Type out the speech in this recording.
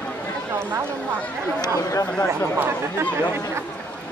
Dat is allemaal normaal. Ja.